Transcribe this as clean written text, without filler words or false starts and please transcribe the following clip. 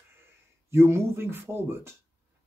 You're moving forward.